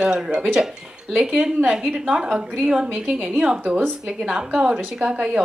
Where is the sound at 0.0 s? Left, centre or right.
Centre.